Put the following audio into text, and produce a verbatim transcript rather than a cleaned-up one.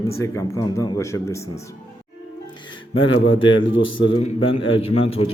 Instagram kanalından ulaşabilirsiniz. Merhaba değerli dostlarım, ben Ercüment Hoca.